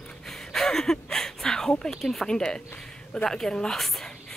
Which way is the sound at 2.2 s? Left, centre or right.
Centre.